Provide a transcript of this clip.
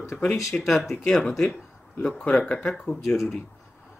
পারি, সেটার দিকে আমাদের লক্ষ্য রাখাটা খুব জরুরি।